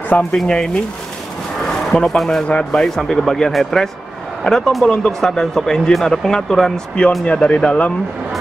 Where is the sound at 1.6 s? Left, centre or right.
Centre.